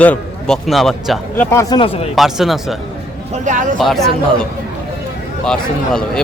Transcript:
বকনা বাচ্চা। পার্সেন্ট আছে ভাই। পার্সেন্ট আছে, পার্সেন্ট ভালো, পার্সেন্ট ভালো।